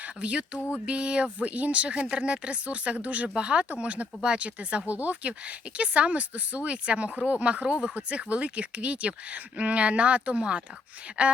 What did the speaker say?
В Ютубі, в інших інтернет-ресурсах дуже багато можна побачити заголовків, які саме стосуються махрових оцих великих квітів на томатах.